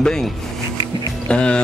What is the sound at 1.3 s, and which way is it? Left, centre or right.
Speech, left.